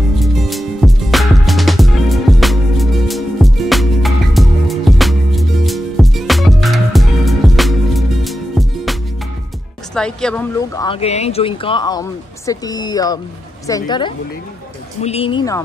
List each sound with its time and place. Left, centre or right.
0.2 s music: centre
9.9 s speech: centre